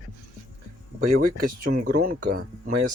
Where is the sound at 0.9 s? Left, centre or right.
Right.